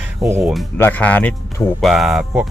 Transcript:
โอ้โห ราคานี่ถูกกว่าพวก